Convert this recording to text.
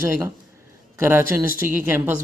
जाएगा। कराची यूनिवर्सिटी की कैंपस।